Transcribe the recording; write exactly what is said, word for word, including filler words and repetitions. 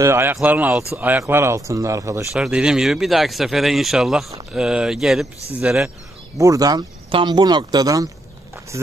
Ayakların altı, ayaklar altında arkadaşlar. Dediğim gibi bir dahaki sefere inşallah e, gelip sizlere buradan, tam bu noktadan.